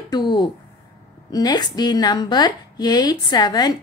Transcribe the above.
2. Next the number 8, 7,